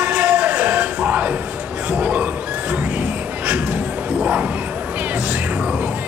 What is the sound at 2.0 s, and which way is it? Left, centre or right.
Neigh, right.